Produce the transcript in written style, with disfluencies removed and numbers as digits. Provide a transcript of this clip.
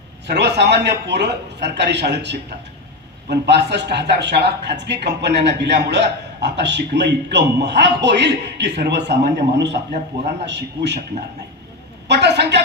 सर्वसामान्य पोरं सरकारी शाळेत शिकतात, पण 62,000 शाळा खाजगी कंपन्यांना दिल्यामुळं आता शिकणं इतकं महाग होईल की सर्वसामान्य माणूस आपल्या पोरांना शिकवू शकणार नाही. पटसंख्या.